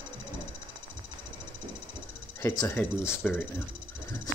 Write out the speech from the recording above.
Head to head with the spirit now.